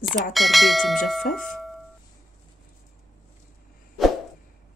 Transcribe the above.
زعتر بيتي مجفف.